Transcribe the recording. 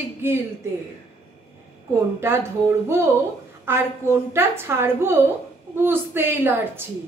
গিলতে। কোনটা ধরবো আর কোনটা ছাড়বো বুঝতেই লারছি।